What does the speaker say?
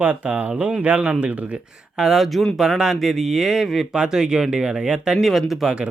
பார்த்தாலும் வேலை நடந்துக்கிட்டு இருக்குது. அதாவது ஜூன் 12ஆம் தேதியே பார்த்து வைக்க வேண்டிய வேலையை தண்ணி வந்து பார்க்குறது.